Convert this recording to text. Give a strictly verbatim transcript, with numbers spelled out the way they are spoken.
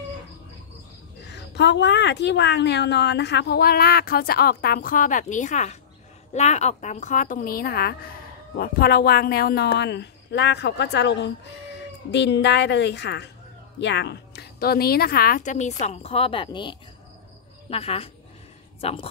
เพราะว่าที่วางแนวนอนนะคะเพราะว่ารากเขาจะออกตามข้อแบบนี้ค่ะ รากออกตามข้อตรงนี้นะคะ พอเราวางแนวนอนรากเขาก็จะลง ดินได้เลยค่ะ อย่างตัวนี้นะคะจะมีสองข้อแบบนี้ นะคะ สอง